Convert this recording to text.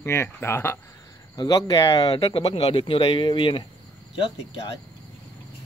Nghe đó, gót ra rất là bất ngờ được nhiêu đây bia này. Chớp thiệt trời.